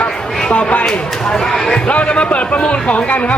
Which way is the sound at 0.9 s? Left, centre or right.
Centre.